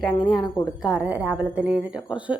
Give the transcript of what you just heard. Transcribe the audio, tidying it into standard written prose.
അങ്ങനെയാണ് കൊടുക്കാറ്. രാവിലെ തന്നെ എഴുന്നേറ്റ് കുറച്ച്.